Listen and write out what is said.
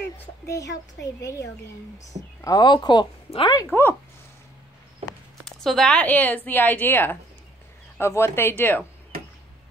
They help play video games. Oh, cool. All right, cool. So that is the idea of what they do.